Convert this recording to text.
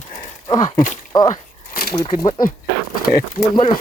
โอ้ยโอ้ยมืดขึ้นหมด มุนหมด